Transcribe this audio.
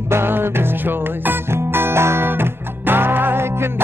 By this choice. I can.